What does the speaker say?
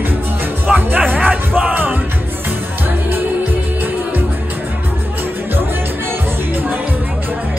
Fuck the headphones!